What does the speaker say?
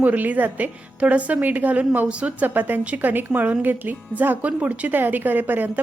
मुरली जाते. थोडंसं मीठ घालून मौसूद चपात्यांची कणिक मळून घेतली. झाकून पुढची तयारी करेपर्यंत.